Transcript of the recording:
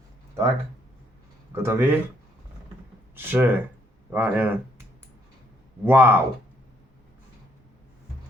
Tak? Gotowi? 3, 2, 1. Wow!